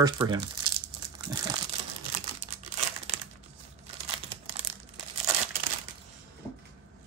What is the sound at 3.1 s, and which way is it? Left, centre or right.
Crumpling, centre.